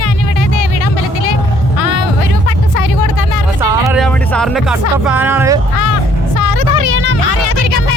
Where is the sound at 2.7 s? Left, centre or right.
Left.